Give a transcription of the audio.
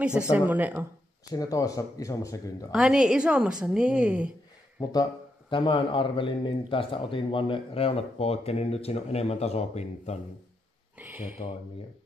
Missä semmonen on? Siinä toisessa isommassa kyntöautossa. Ai niin, isommassa, niin. Mutta tämän arvelin, niin tästä otin vaan ne reunat poikki, niin nyt siinä on enemmän tasopintaa, niin se toimii.